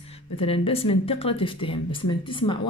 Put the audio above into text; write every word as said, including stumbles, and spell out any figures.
مثلا بس من تقرأ تفتهم، بس من تسمع.